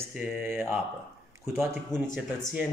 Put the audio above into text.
Este apă. Cu toate că unii cetățeni.